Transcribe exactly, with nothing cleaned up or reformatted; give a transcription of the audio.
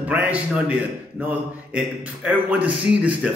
Branching on there, you know, and for everyone to see this stuff.